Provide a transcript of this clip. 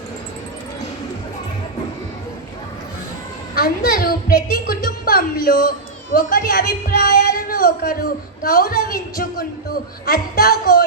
అందరూ ప్రతి కుటుంబంలో ఒకరి అభిప్రాయాలను ఒకరు గౌరవించుకుంటూ అత్త.